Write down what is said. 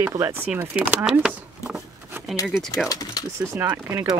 Staple that seam a few times and you're good to go. This is not going to go